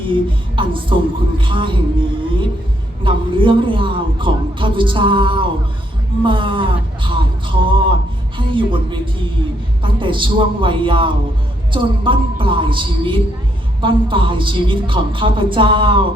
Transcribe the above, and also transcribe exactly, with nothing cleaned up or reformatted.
อันทรงคุณค่าแห่งนี้นำเรื่องราวของข้าพเจ้า มาถ่ายทอดให้อยู่บนเวทีตั้งแต่ช่วงวัยเยาว์จนบั้นปลายชีวิต บั้นปลายชีวิตของข้าพเจ้า